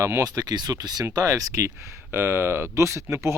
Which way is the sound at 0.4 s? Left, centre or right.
Right.